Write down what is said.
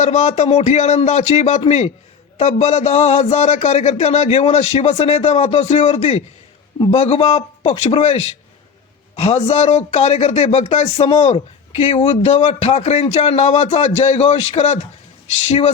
सर्वात मोठी आनंदाची बातमी, तब्बल 10,000 कार्यकर्त्यांना घेऊन शिवसेनेत मातोश्रीवरती भगवा पक्षप्रवेश. हजारो कार्यकर्ते बघताय समोर की उद्धव ठाकरेंच्या नावाचा जयघोष करत शिव.